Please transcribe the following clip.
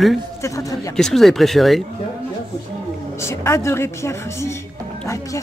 C'était très très bien. Qu'est-ce que vous avez préféré? J'ai adoré Piaf aussi. Ah, Piaf.